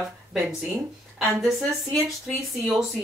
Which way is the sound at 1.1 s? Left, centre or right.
Centre.